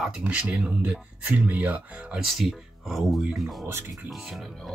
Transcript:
Schnellen Hunde viel mehr als die ruhigen, ausgeglichenen. Ja.